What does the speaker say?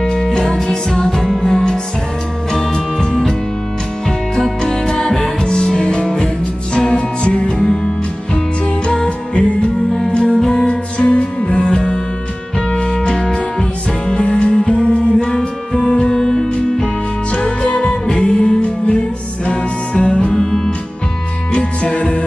여기서 만난 사람들 커피가 맛있는 자주 즐거운 일도 많지만 가끔 생각을 했던 조그만 미움했었어. 있잖아.